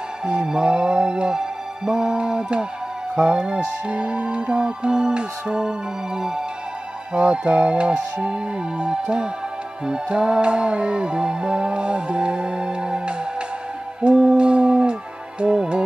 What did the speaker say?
今はまだ悲しいラブソング、新しい歌歌えるまで。おー。